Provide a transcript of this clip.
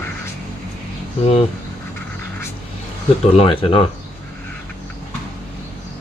คือตัวน้อยซะเนาะ